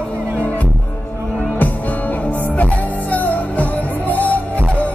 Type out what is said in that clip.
Special.